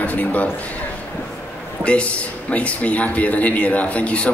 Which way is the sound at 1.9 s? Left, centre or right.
Left.